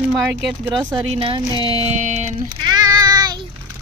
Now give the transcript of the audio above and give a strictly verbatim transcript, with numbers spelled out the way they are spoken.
Market grocery namin. Hi!